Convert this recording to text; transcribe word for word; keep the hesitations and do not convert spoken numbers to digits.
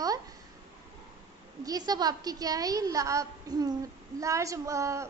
और ये सब आपकी क्या है, ये ला, लार्ज।